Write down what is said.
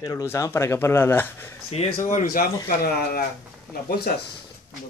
Pero lo usaban para acá, para la... Sí, eso lo usábamos para las bolsas.